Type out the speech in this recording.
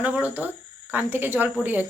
অনবরত কান থেকে জল পড়ে যাচ্ছে।